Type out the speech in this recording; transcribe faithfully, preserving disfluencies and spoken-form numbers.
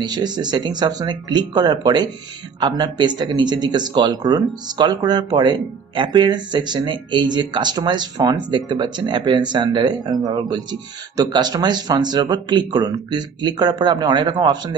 নিশ্চয়ই। সেটিংস অপশানে ক্লিক করার পরে আপনার পেজটাকে নিচের দিকে স্ক্রল করুন। স্ক্রল করার পরে অ্যাপিয়ারেন্স সেকশনে এই যে কাস্টমাইজ ফন্টস দেখতে পাচ্ছেন অ্যাপিয়ারেন্সের আন্ডারে, আমি আবার বলছি, তো কাস্টমাইজ ফন্টসের উপর ক্লিক করুন। ক্লিক করার পরে আপনি অনেক রকম অপশন।